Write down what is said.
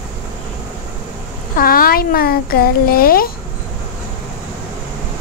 Hi மகளே.